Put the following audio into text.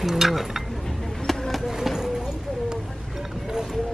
Cute.